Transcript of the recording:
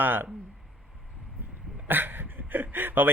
เพราะ